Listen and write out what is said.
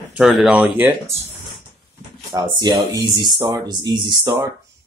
Turned it on yet. See how easy start is easy start.